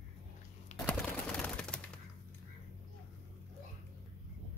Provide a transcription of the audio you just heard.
(no speech)